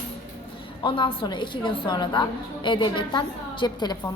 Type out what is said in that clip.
Ondan sonra 2 gün sonra da E-Devlet'ten cep telefonu.